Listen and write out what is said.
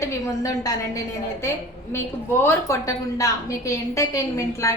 మీ ముందు ఉంటానండి. నేనైతే మీకు బోర్ కొట్టకుండా మీకు ఎంటర్టైన్మెంట్ లాగా.